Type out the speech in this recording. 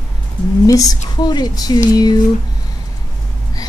misquote it to you.